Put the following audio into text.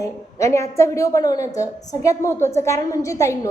आणि आजचा व्हिडिओ बनवण्याचं सगळ्यात महत्त्वाचं कारण म्हणजे ताईंनो.